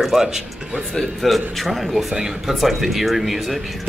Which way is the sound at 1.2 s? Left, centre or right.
Centre.